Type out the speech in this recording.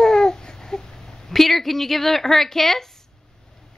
Peter, can you give her a kiss?